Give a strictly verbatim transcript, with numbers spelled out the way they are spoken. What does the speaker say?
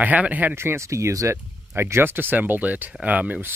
I haven't had a chance to use it. I just assembled it. Um, it was